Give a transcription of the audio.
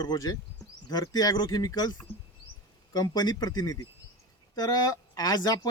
गोजे, धरती ॲग्रोकेमिकल्स कंपनी प्रतिनिधी. तर आज आपण